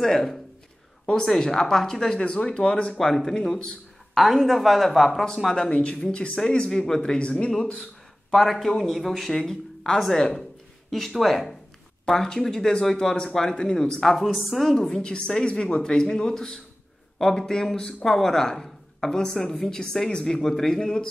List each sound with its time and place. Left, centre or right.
0.0 s a woman's voice: centre
8.3 s a woman's voice: centre
14.1 s speech: centre
15.0 s a woman's voice: centre